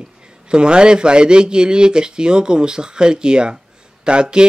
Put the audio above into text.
तुम्हारे फ़ायदे के लिए कश्तियों को मुसख्खर किया ताकि।